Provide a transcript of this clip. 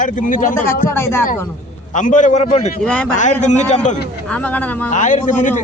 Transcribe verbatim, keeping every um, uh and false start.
ആയിരത്തി മുന്നൂറ്റി അമ്പത്. കച്ചവടം ഇതാക്കണം. അമ്പത് രൂപ കുറപ്പുണ്ട്. ആയിരത്തി മുന്നൂറ്റി അമ്പത്. ആമ. ആയിരത്തി മുന്നൂറ്റി.